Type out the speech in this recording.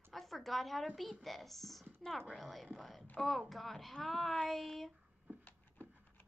I forgot how to beat this. Not really, but... Oh, God. Hi.